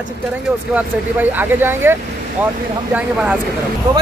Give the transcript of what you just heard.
बातचीत करेंगे, उसके बाद सेठी भाई आगे जाएंगे और फिर हम जाएंगे बनारस की तरफ। तो।